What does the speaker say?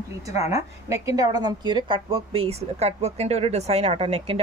Pleated ആണ്. നെക്കിന്റെ അവിടെ നമുക്ക് ഈ ഒരു cut work base, cut വർക്കിന്റെ ഒരു ഡിസൈൻ ആട്ടോ നെക്കിന്റെ.